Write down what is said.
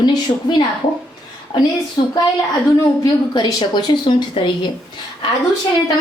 સૂકવી નાખો અને સુકાયેલા આદુનો ઉપયોગ કરી શકો છો સૂંઠ તરીકે. આદુ છે ને તમે.